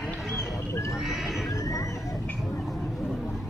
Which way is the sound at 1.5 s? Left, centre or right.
Left.